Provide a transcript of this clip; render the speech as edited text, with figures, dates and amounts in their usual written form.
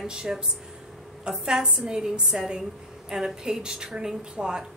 Friendships, a fascinating setting, and a page-turning plot.